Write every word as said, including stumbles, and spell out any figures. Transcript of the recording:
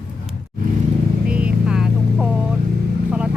นี่ค่ะทุกคนโทร